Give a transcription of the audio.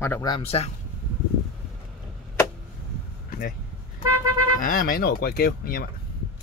Hoạt động ra làm sao. Đây. À, máy nổ còi kêu anh em ạ.